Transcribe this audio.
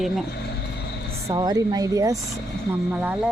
Sorry my dears, நம்மளால்.